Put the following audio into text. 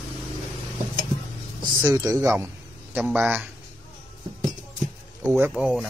Sư tử gồng 130 UFO nè.